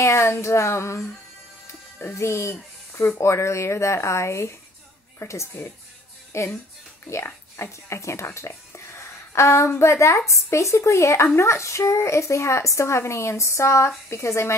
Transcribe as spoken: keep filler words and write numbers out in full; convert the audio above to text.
And um, the group order leader that I participated in. Yeah, I, I can't talk today. Um, but that's basically it. I'm not sure if they ha- still have any in stock because I mentioned